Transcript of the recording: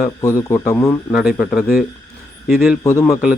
பொதுக்கூட்டமும் நடைபெற்றது. இதில் பொதுமக்களுக்கு.